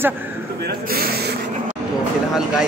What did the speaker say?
तो फिलहाल गाइस।